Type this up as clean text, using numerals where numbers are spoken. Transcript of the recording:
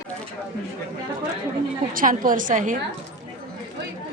खूप छान पर्स आहे.